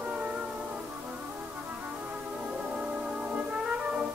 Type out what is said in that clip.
(no speech)